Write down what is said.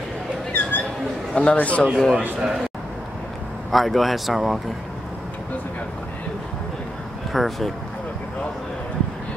Another so good. All right, go ahead, start walking. Perfect.